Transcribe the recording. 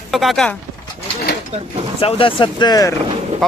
काका, 1470.